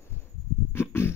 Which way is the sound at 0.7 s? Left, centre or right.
Centre.